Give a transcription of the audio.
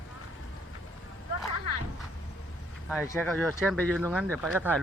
รถทหาร ไอ้เช็คกับโยเชียนไปยืนตรงนั้นเดี๋ยวไปจะถ่าย